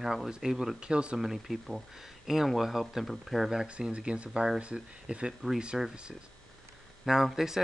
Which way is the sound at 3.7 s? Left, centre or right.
Right.